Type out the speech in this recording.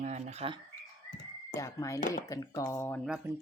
งานนะคะ จากหมายเลขกันก่อนว่าเ